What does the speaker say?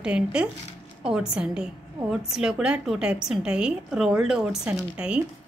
Oats అండి. ఓట్స్లో కూడా 2 types ఉంటాయి. రోల్డ్ ఓట్స్ అని ఉంటాయి.